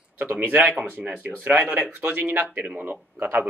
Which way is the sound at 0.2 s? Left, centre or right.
Right.